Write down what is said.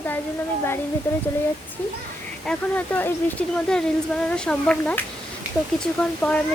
তার জন্য আমি বাড়ির ভেতরে চলে যাচ্ছি। এখন হয়তো এই বৃষ্টির মধ্যে রিলস বানানো সম্ভব নয়, তো কিছুক্ষণ পর আমি।